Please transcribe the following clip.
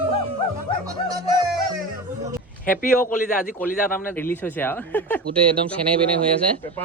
Happy অ' কলিজা, আজি কলিজা তাৰমানে ৰিলিজ হৈছে আৰু গোটেই একদম চেনে বেনে হৈ আছে।